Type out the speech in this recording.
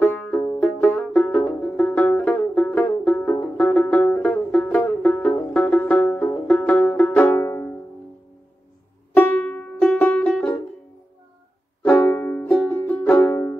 (no speech)